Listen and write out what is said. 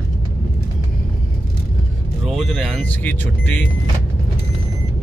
रोज रेयांश की छुट्टी।